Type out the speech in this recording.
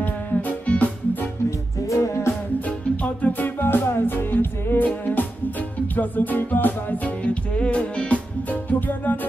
Maintain. How to keep our vibes maintain. Just to keep our vibes maintain. Together.